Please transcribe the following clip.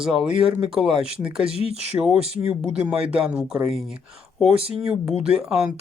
Ігор Миколайович, не кажіть, що осінню буде Майдан в Україні. Осінню буде.